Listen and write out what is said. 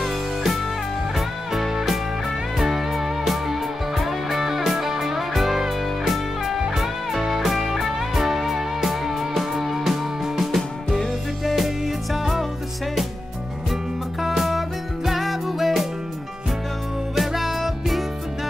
Every day it's all the same. In my car and drive away. You know where I'll be for now.